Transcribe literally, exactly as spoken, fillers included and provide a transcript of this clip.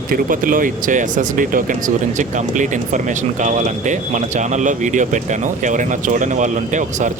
తిరుపతిలో ఇచ్చే SSD tokens గురించి కంప్లీట్ ఇన్ఫర్మేషన్ కావాలంటే మన ఛానల్లో వీడియో పెట్టాను. ఎవరైనా చూడని వాళ్ళు ఉంటే ఒకసారి.